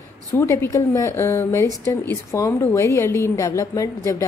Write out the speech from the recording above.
Shoot apical meristem is formed very early in development. जब